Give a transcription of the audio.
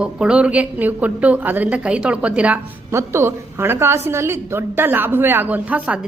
ಕೊಡೋರಿಗೆ ನೀವು ಕೊಟ್ಟು ಅದರಿಂದ ಕೈ ತೊಳ್ಕೊತೀರಾ ಮತ್ತು ಹಣಕಾಸಿನಲ್ಲಿ ದೊಡ್ಡ ಲಾಭವೇ ಆಗುವಂತಹ ಸಾಧ್ಯತೆ.